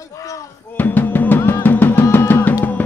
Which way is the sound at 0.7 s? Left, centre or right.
Left.